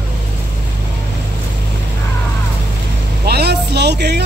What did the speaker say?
哇！那 slow。